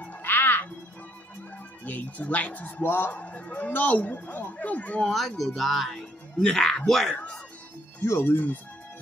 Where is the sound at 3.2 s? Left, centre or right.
Left.